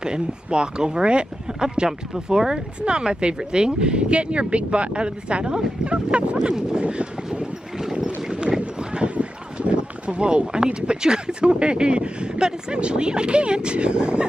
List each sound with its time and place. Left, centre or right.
0.0 s speech: right
1.5 s a sound: right
2.1 s speech: right
2.8 s speech: right
8.4 s clip-clop: right
9.1 s speech: right